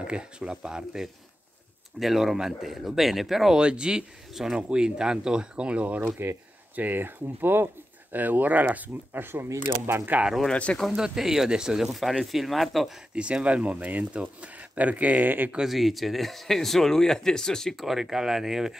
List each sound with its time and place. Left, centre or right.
0.0 s speech: centre
2.0 s speech: centre
3.5 s speech: centre
4.6 s speech: centre
6.2 s speech: right
6.7 s speech: right
10.5 s speech: left
10.9 s speech: centre
13.1 s speech: right
15.7 s speech: centre
17.7 s speech: centre